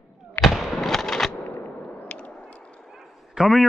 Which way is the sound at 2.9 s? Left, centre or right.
Centre.